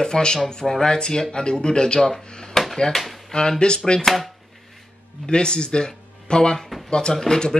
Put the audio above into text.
Function from right here and they will do the job. Okay, and this printer, this is the power button. Going to bring